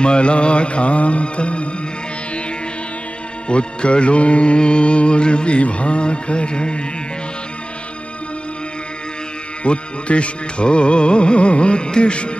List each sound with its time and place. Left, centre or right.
0.0 s music: left
3.4 s music: left
9.6 s music: left